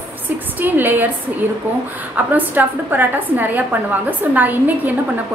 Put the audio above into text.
16 layers இருக்கும். அப்புறம் stuffed பராட்டாஸ் நிறையா பண்ணுவாங்க. ஸோ நான் இன்னைக்கு என்ன பண்ண